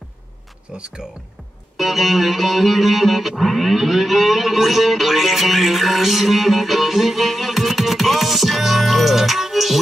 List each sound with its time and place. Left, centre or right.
0.7 s speech: right
1.8 s music: centre